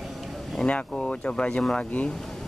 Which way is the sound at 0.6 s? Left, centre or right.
Centre.